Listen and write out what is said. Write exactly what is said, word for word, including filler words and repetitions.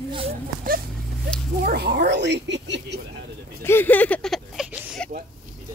Poor Harley. I think he would have had it if he didn't. What?